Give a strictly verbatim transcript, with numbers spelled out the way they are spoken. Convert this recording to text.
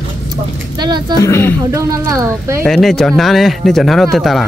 Đây là cho họ đông nó là bé. Ê, này chọn ná này, này chọn ná nó tê ta là.